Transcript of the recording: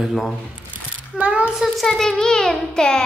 No. Ma non succede niente.